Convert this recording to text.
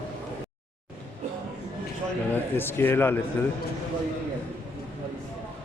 Şöyle eski el aletleri.